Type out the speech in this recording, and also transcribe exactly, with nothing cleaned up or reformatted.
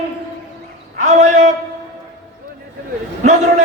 আহ্বায়ক নজরুল।